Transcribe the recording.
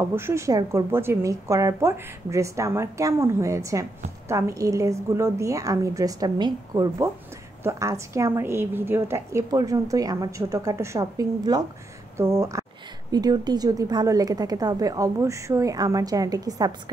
অবশ্যই শেয়ার করব যে মেক করার পর ড্রেসটা আমার কেমন হয়েছে। তো আমি এই লেসগুলো দিয়ে আমি ড্রেসটা মেক করব। তো আজকে আমার এই ভিডিওটা এ পর্যন্তই, আমার ছোটোখাটো শপিং ব্লগ। তো ভিডিওটি যদি ভালো লেগে থাকে তবে অবশ্যই আমার চ্যানেলটিকে সাবস্ক্রাইব।